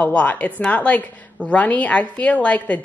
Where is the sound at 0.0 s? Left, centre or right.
Left.